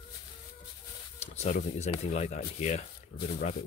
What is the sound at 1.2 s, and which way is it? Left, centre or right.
Speech, left.